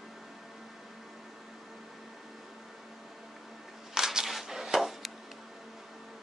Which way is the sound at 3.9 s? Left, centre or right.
Centre.